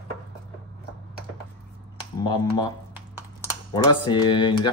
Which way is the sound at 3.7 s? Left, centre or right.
Centre.